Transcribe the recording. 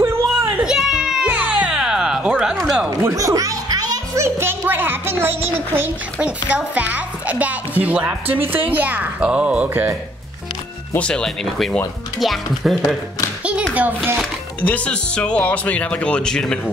McQueen won! Yeah! Yeah! Or I don't know. I actually think what happened, Lightning McQueen went so fast that... He lapped him, you think? Yeah. Oh, okay. We'll say Lightning McQueen won. Yeah. He deserves it. This is so awesome. You can have like a legitimate